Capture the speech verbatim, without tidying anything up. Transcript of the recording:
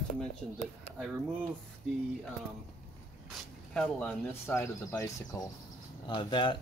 To mention that I removed the um, pedal on this side of the bicycle. Uh, that